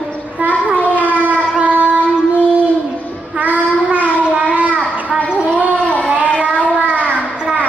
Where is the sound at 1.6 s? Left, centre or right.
Right.